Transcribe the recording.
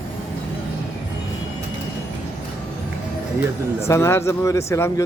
Yediler. Sana her zaman böyle selam.